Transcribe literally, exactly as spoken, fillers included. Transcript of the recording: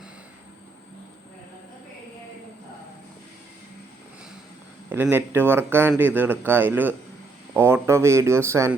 അതിൽ network and ഇത് എടുക്കുക. അതിൽ auto videos and.